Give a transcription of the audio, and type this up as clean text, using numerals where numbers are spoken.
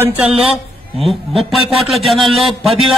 ప్రపంచంలో 30 కోట్ల జనాల్లో 10